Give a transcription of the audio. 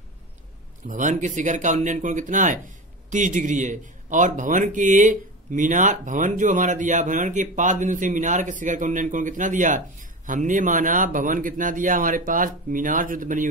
भवन के शिखर का उन्नयन कोण कितना है, 30 डिग्री है। और भवन के मीनार, भवन जो हमारा दिया, भवन के पाद बिंदु से मीनार के शिखर का उन्नयन कोण कितना दिया हमने माना, भवन कितना दिया हमारे पास, मीनार जो बनी।